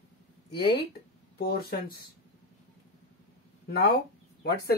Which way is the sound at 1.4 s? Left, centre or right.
Left.